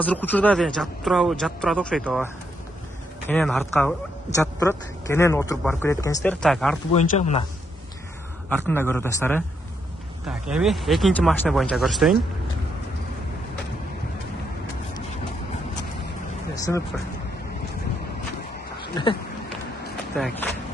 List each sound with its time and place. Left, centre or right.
0.0 s a man's voice: centre
6.9 s a man's voice: centre
8.5 s a man's voice: centre
16.5 s speech: centre
19.0 s a man's voice: centre
20.2 s a man's voice: centre